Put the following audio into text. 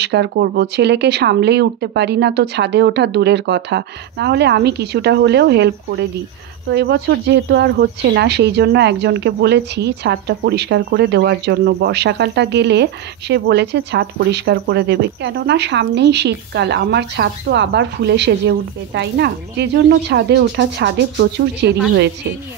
পরিষ্কার করব। ছেলেকে সামলেই উঠতে পারি না, তো ছাদে ওঠা দূরের কথা, না হলে আমি কিছুটা হলেও হেল্প করে দিই। তো এবছর যেহেতু আর হচ্ছে না, সেই জন্য একজনকে বলেছি ছাদটা পরিষ্কার করে দেওয়ার জন্য। বর্ষাকালটা গেলে সে বলেছে ছাদ পরিষ্কার করে দেবে, কেননা সামনেই শীতকাল, আমার ছাদ তো আবার ফুলে সেজে উঠবে, তাই না? যে জন্য ছাদে ওঠা, ছাদে প্রচুর চেরি হয়েছে।